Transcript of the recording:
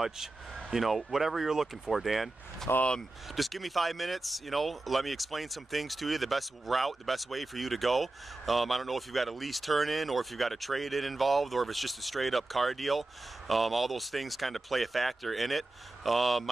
You know, whatever you're looking for, Dan. Just give me 5 minutes, you know, let me explain some things to you, the best route, the best way for you to go. I don't know if you've got a lease turn in or if you've got a trade in involved or if it's just a straight up car deal. All those things kind of play a factor in it. My